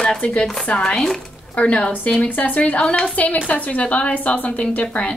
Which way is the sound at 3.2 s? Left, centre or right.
Left.